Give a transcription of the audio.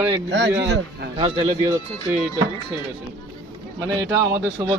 একদিক দিয়ে ঘাস ঢেলে দিয়ে যাচ্ছে, তো এইটা হলো সেই মেশিন। মানে এটা আমাদের সৌভাগ্য।